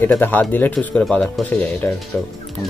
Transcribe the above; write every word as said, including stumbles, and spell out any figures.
এটাতে হাত দিলে ঠুস করে পাতা খসে যায়, এটা একটা।